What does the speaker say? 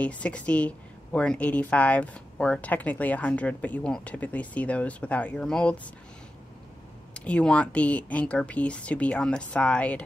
60 or an 85, or technically 100, but you won't typically see those without earmolds. You want the anchor piece to be on the side.